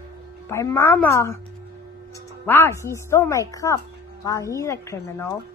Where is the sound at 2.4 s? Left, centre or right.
Centre.